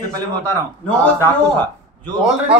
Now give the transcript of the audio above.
पहले मैं बता रहा हूँ, डाकू था जो ऑलरेडी।